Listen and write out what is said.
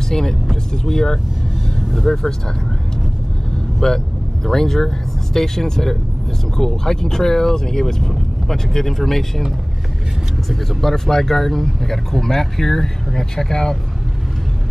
Seeing it just as we are for the very first time. But the ranger station said there's some cool hiking trails, and he gave us a bunch of good information. Looks like there's a butterfly garden. We got a cool map here we're gonna check out.